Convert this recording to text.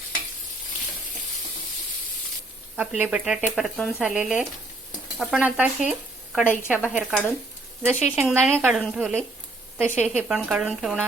आपले बटाटे परतून झालेले आहेत. आपण आता हे कढईच्या बाहेर काढून, जसे शेंगदाणे काढून ठेवले तसे हे पण काढून ठेवणार.